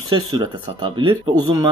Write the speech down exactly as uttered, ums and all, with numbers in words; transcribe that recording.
Yüksək sürətə çata bilir və uzun.